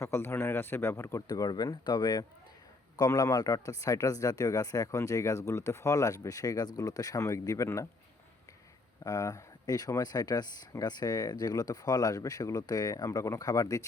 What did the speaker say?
সকল ধরনের গাছে ব্যবহার করতে পারবেন। তবে কমলা মালটা অর্থাৎ সাইট্রাস জাতীয় গাছে এখন যে গাছগুলোতে ফল আসবে সেই গাছগুলোতে সাময়িক দিবেন না। এই সময় সাইট্রাস গাছে যেগুলোতে ফল আসবে সেগুলোতে আমরা কোনো খাবার দিচ্ছি।